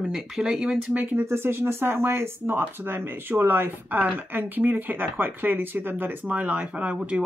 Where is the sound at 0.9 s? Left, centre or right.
Right.